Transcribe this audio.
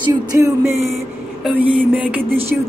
Shoe too, man. Oh yeah, man, I got the shoe.